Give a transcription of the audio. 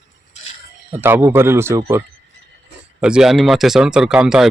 ધાબુ ભરેલું છે ઉપર. હજી આની માથે ચણતર કામ થાય.